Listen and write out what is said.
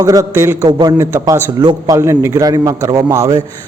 સમગ્ર તેલ કૌભાંડની તપાસ લોકપાલની નિગરાનીમાં કરવામાં આવે.